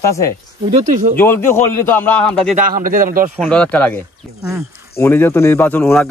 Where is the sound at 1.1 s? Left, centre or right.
Centre.